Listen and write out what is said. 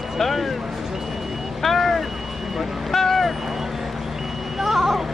Turn! Turn! Turn! No!